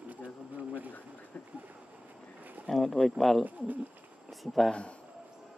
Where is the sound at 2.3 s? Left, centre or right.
Right.